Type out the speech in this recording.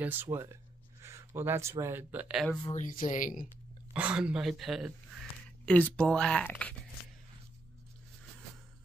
Guess what? Well, that's red, but everything on my bed is black.